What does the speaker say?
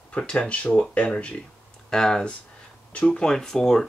potential energy as 2.4